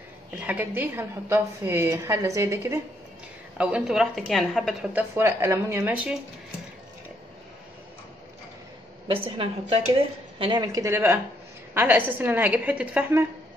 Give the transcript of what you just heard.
الحاجات دي هنحطها في حله زي ده كده، أو انتوا براحتك يعني، حابة تحطها في ورق ألمونيا ماشي، بس إحنا هنحطها كده. هنعمل كده ليه بقى؟ على أساس ان أنا هجيب حتة فحمه.